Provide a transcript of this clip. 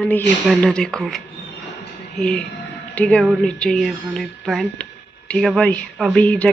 मैंने ये पहना देखो ये, ठीक है, और नीचे ये मैंने पैंट, ठीक है भाई। अभी।